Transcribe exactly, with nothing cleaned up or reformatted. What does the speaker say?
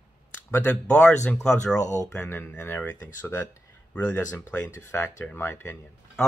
But the bars and clubs are all open and, and everything, so that really doesn't play into factor in my opinion.